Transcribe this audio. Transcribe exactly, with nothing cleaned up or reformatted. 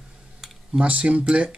Más simple.